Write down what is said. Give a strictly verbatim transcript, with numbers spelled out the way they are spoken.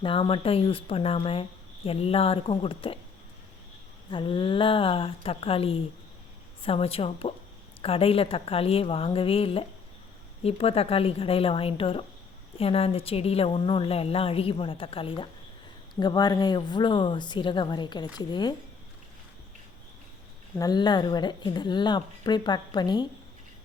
நான் மட்டும் யூஸ் பண்ணாமல் எல்லாருக்கும் கொடுத்தேன். நல்லா தக்காளி சமைச்சோம். அப்போது கடையில் தக்காளியே வாங்கவே இல்லை. இப்போ தக்காளி கடையில் வாங்கிட்டு வரோம். ஏன்னா இந்த செடியில் ஒன்றும் இல்லை, எல்லாம் அழுகி போன தக்காளி தான். இங்கே பாருங்கள் எவ்வளோ சீரக வரை கிடச்சிது. நல்ல அறுவடை. இதெல்லாம் அப்படியே பேக் பண்ணி.